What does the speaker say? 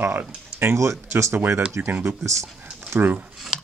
angle it just the way that you can loop this through.